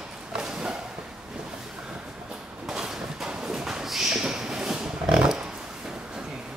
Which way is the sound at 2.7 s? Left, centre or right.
Centre.